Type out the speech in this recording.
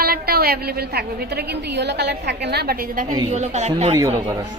কালারটাও অ্যাভেলেবেল থাকবে। ভিতরে কিন্তু ইয়েলো কালার থাকে না, বাট এই যে দেখেন ইয়েলো কালারটা সুন্দর ইয়েলো কালার।